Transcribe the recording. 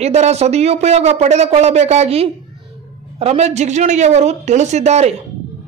ಇದರ ಸದುಪಯೋಗ ಪಡೆದುಕೊಳ್ಳಬೇಕಾಗಿ ರಮೇಶ್ ಜಿಗಜಿಣಗಿಯವರು ತಿಳಿಸಿದ್ದಾರೆ.